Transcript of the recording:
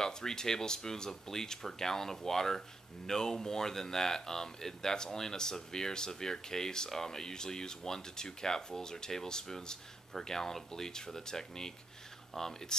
About 3 tablespoons of bleach per gallon of water, no more than that. That's only in a severe, severe case. I usually use 1 to 2 capfuls or tablespoons per gallon of bleach for the technique. It's